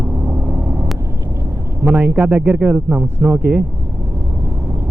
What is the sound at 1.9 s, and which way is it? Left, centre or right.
A man's voice, centre.